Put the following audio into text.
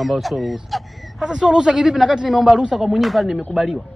Ambayo sio ruhusa. Sasa sio ruhusa kivipi na kati nimeomba ruhusa kwa mwenyewe pale nimekubaliwa?